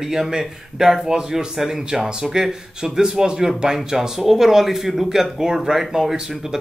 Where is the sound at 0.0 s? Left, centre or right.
Centre.